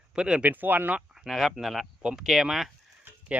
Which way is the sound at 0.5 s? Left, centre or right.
Right.